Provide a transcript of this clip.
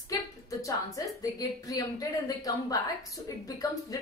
Skip the chances, they get preempted and they come back, so it becomes